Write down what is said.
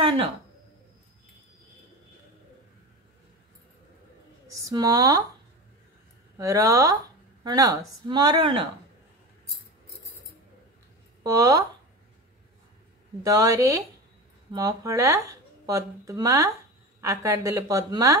ସ୍ମ ର ଣ ସ୍ମରଣ। ପ ଦରେ ମଫଳା ପଦ୍ମା, ଆକାର ଦେଲେ ପଦ୍ମା।